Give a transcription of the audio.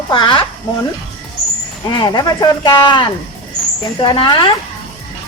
ขวาหมุน แล้วมาชนกัน เตรียมตัวนะ